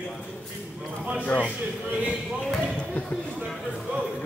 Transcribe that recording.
Go.